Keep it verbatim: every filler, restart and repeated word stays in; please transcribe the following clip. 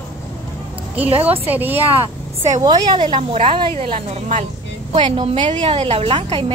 Y luego sería cebolla de la morada y de la normal. Bueno, media de la blanca y media.